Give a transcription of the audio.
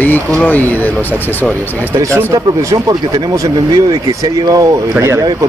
Vehículo y de los accesorios. En este caso, Presunta apropiación, porque tenemos entendido de que se ha llevado la llave por